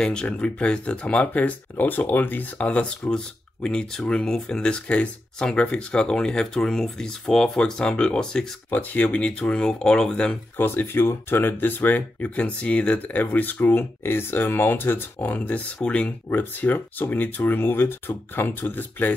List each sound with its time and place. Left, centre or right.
0.0 s speech: centre
8.6 s speech: left
10.6 s speech: left